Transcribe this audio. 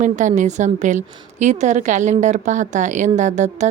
मिनिटांनी संपेल. इतर कॅलेंडर पाहता यंदा दत्ता.